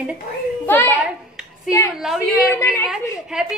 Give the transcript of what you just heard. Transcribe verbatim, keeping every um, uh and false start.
So bye. See you. Love you everyone. Happy.